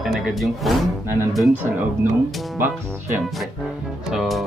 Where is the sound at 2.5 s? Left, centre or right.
Right.